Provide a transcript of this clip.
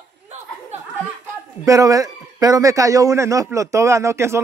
Pero me cayó una y no explotó, vea, no que solo.